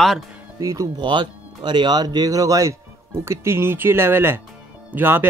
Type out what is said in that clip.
यार ये तो बहुत, अरे यार देख रहे हो गाइस वो कितनी नीचे लेवल है जहाँ पे।